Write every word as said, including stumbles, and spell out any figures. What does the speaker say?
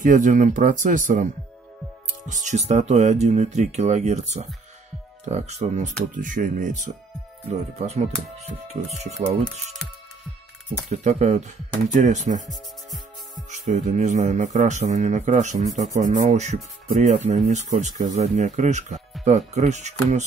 Ядерным процессором с частотой один и три килогерца. Так, что у нас тут еще имеется? Давайте посмотрим. Все-таки вот с чехла вытащить. Ух ты, такая вот интересная. Что это, не знаю, накрашено, не накрашено. Ну, такое на ощупь приятная, не скользкая задняя крышка. Так, крышечка у нас.